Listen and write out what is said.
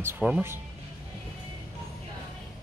Transformers.